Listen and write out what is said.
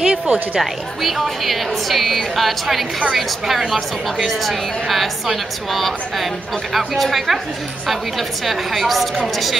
Here for today? We are here to try and encourage parent lifestyle bloggers to sign up to our blogger outreach programme. We'd love to host competitions.